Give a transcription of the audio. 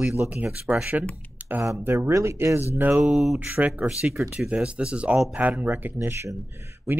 Looking expression. There really is no trick or secret to this. This is all pattern recognition. We